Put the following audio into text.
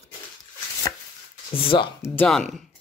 So, dann.